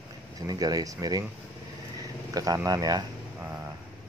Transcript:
Di sini garis miring ke kanan ya. Nah,